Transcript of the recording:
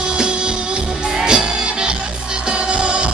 Que me has dado.